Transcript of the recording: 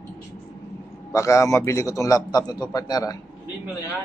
Baka mabili ko tong laptop na to, partner, ah. Hindi mo na yan.